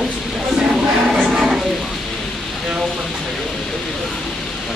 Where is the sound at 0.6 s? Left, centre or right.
Centre.